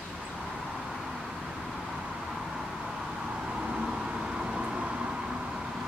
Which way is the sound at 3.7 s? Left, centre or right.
Centre.